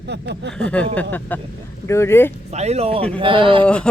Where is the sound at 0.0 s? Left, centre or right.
Right.